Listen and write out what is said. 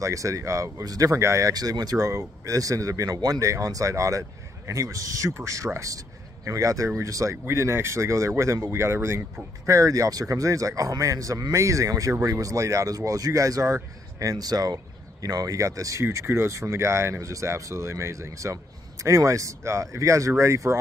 Like I said, it was a different guy actually went through, this ended up being a one-day on-site audit, and he was super stressed. And we got there, and we just like, we didn't actually go there with him, but we got everything prepared. The officer comes in, he's like, oh man, it's amazing. I wish everybody was laid out as well as you guys are. And so, you know, he got this huge kudos from the guy, and it was just absolutely amazing. So anyways, if you guys are ready for